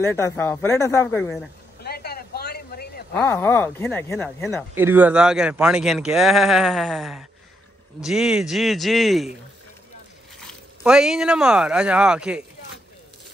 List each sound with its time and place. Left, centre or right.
0.0 s speech: centre
1.8 s a sound: left
3.1 s speech: centre
4.7 s speech: centre
10.4 s speech: centre